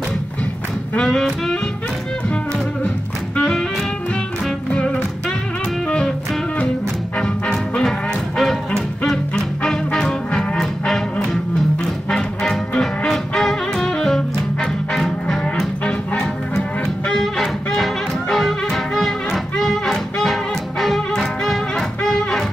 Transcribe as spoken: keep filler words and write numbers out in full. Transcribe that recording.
(no speech)